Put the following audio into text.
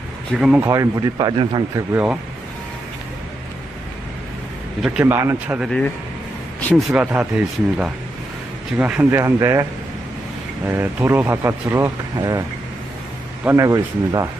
지금은 거의 물이 빠진 상태고요. 이렇게 많은 차들이 침수가 다 돼 있습니다. 지금 한 대 한 대 도로 바깥으로 꺼내고 있습니다.